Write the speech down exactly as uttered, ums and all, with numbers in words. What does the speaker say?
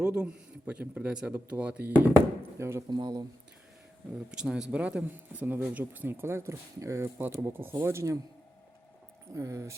Потім прийдеться адаптувати її. Я вже помалу е, починаю збирати. Встановив вже впускний колектор, е, патрубок охолодження. Е,